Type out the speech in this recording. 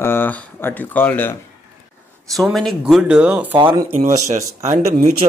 what you called so many good foreign investors and mutual.